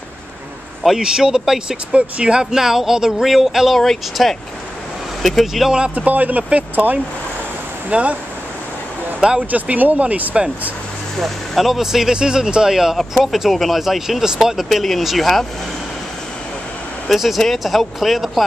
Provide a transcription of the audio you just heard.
Are you sure the basics books you have now are the real LRH tech? Because you don't want to have to buy them a fifth time. No. That would just be more money spent. Yeah. And obviously this isn't a profit organisation, despite the billions you have. This is here to help clear the planet.